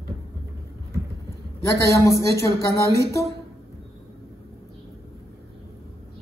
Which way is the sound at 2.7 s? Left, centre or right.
Centre.